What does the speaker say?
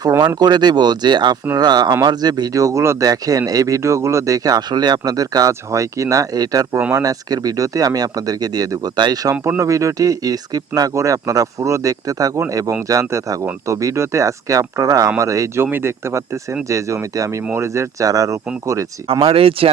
প্রমাণ করে দেব যে আপনারা আমার যে ভিডিওগুলো দেখেন, এই ভিডিওগুলো দেখে আসলে আপনাদের কাজ হয় কি না, এটার প্রমাণ আজকের ভিডিওতে আমি আপনাদেরকে দিয়ে দেবো। তাই সম্পূর্ণ ভিডিওটি স্কিপ না করে আপনারা পুরো দেখতে থাকুন এবং জানতে থাকুন। তো ভিডিওতে আজকে আপনারা আমার এই জমি দেখতে পাচ্ছেন, যে জমিতে আমি মরিচের চারা রোপণ করেছি। আমার এই